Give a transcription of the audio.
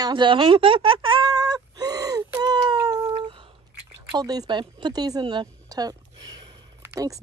Found them. Hold these, babe. Put these in the tote. Thanks.